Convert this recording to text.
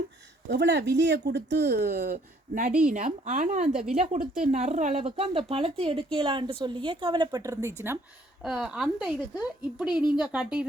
எவ்வளோ விலையை கொடுத்து நடினம், ஆனால் அந்த விலை கொடுத்து நடுற அளவுக்கு அந்த பழத்தை எடுக்கலான்னு சொல்லியே கவலைப்பட்டிருந்துச்சுன்னா அந்த இதுக்கு இப்படி நீங்கள் கட்டி.